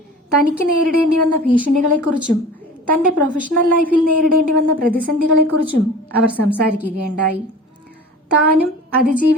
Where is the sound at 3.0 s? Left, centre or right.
Right.